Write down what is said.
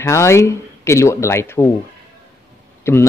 ហើយគេលក់តម្លៃធូរ។ ចំណ